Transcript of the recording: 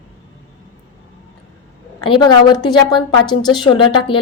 आणि बघा वरती जे आपण 5 इंच शोल्डर टाकलेलं.